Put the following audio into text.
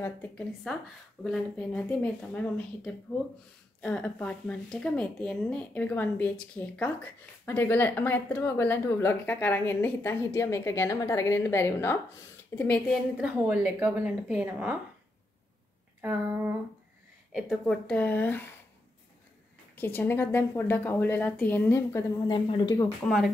ඒවත් එක්ක නිසා ඔයගොල්ලන්ට පේනවා ඇති මේ තමයි මම හිටපු ඇපාර්ට්මන්ට් එක. මේ තියෙන්නේ මේක 1 BHK එකක්. මට ඒගොල්ලන් මම ඇත්තටම ඔයගොල්ලන්ට ව්ලොග් එකක් අරන් එන්න හිතන් හිටියා මේක ගැන, මට අරගෙන එන්න බැරි වුණා. ඉතින් මේ තියෙන්නේ එතන හෝල් එක ඔයගොල්ලන්ට පේනවා. එතකොට කිචන් එකත් දැන් පොඩ්ඩක් අවුල් වෙලා තියෙන්නේ. මොකද මම දැන් බඩු ටික ඔක්කොම අරගෙන.